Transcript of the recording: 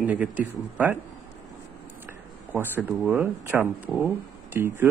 Negatif 4 kuasa 2 campur 3.